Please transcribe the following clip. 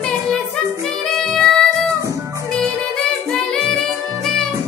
ಬೆಲ್ಲ ಸಕ್ಕರೆಯಾಗು ದೀನ ದುರ್ಬಲರಿಂಗೆ.